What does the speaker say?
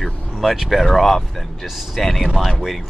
You're much better off than just standing in line waiting.